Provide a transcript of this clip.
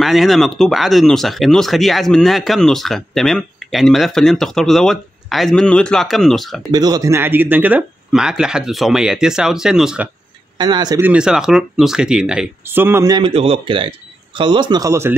معانا هنا مكتوب عدد النسخ، النسخة دي عايز منها كام نسخه، تمام؟ يعني الملف اللي انت اخترته دوت عايز منه يطلع كام نسخه. بتضغط هنا عادي جدا كده، معاك لحد 999 نسخه. أنا على سبيل المثال هختار نسختين اهي، ثم بنعمل إغلاق كده عادي. خلصنا خلاص.